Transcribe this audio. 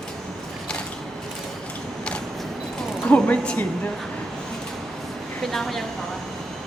กูไม่ชินนะ เป็นนางพญาเขาอะ